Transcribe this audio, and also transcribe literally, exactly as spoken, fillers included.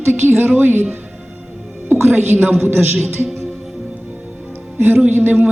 Такі герої, Україна буде жити. Герої не вмирають.